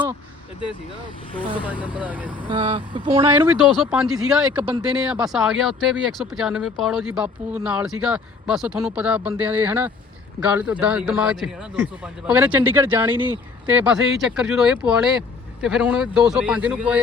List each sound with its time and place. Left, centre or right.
1.4 s a man's voice: centre
2.4 s speech: centre
3.3 s a man's voice: centre